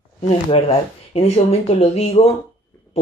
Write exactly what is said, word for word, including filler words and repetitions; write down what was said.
No es verdad. En ese momento lo digo.